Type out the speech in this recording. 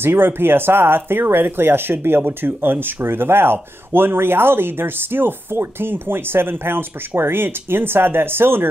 0 PSI, theoretically I should be able to unscrew the valve. Well, in reality, there's still 14.7 pounds per square inch inside that cylinder.